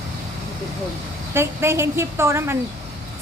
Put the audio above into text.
เป็นคน แต่เห็นคลิปโตนั้นมัน